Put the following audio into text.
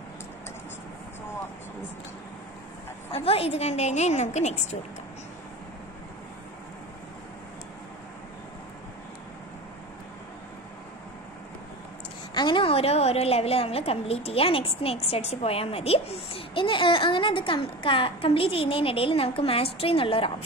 അപ്പോൾ ഇത് കണ്ടു കഴിഞ്ഞാൽ ഇനി നമുക്ക് നെക്സ്റ്റ് കൊടുക്കാം. അങ്ങനെ ഓരോ ഓരോ ലെവൽ നമ്മൾ കംപ്ലീറ്റ് ചെയ്യുക. നെക്സ്റ്റ് നെക്സ്റ്റ് അടിച്ച് പോയാൽ മതി. ഇനി അങ്ങനെ അത് കംപ്ലീറ്റ് ചെയ്യുന്നതിനിടയിൽ നമുക്ക് മാസ്റ്ററി എന്നുള്ളൊരു ഓപ്ഷൻ.